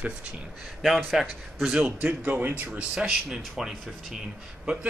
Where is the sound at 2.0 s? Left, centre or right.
Right.